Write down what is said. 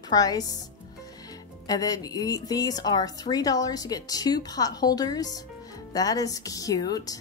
Price. And then these are $3. You get 2 pot holders. That is cute.